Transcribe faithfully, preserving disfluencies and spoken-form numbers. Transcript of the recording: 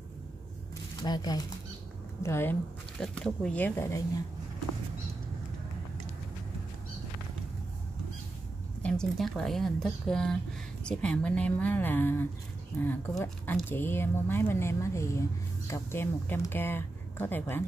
Ba cây. Rồi em kết thúc video tại đây nha. Em xin nhắc lại cái hình thức uh, ship hàng bên em á là à, cô anh chị mua máy bên em á thì cọc cho em một trăm k, có tài khoản.